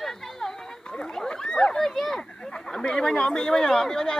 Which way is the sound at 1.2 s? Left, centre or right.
Centre.